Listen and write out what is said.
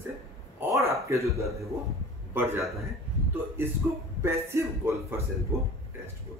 से और आपका जो दर्द है वो बढ़ जाता है। तो इसको passive golfer's elbow test बोलते हैं।